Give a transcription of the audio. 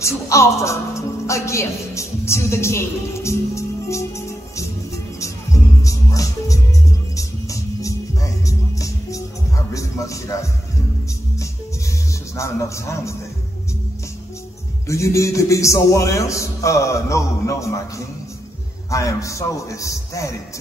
To offer a gift to the king. Right. Man, I really must get out of here. It's just not enough time today. Do you need to meet someone else? No, my king. I am so ecstatic to